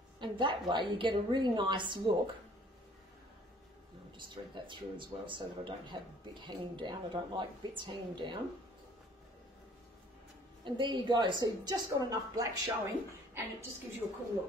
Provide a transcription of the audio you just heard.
And that way you get a really nice look. I'll just thread that through as well so that I don't have a bit hanging down. I don't like bits hanging down. And there you go. So you've just got enough black showing and it just gives you a cool look.